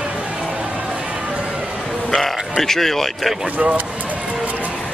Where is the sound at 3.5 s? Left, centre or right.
Right.